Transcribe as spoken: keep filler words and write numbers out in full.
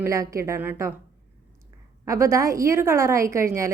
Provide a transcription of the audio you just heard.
ഇടണം കേട്ടോ. അപ്പോൾ ദാ ഈ ഒരു കളറായി കഴിഞ്ഞാൽ.